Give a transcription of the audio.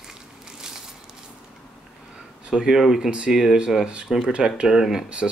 So here we can see there's a screen protector and it says